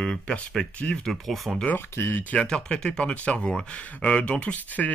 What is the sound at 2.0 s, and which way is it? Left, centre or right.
Speech, left.